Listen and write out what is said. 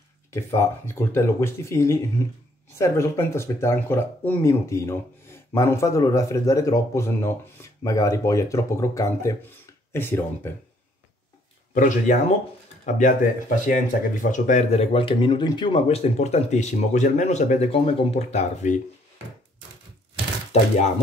Che fa il coltello questi fili, serve soltanto aspettare ancora un minutino, ma non fatelo raffreddare troppo, se no magari poi è troppo croccante e si rompe. Procediamo, abbiate pazienza che vi faccio perdere qualche minuto in più, ma questo è importantissimo, così almeno sapete come comportarvi. Tagliamo.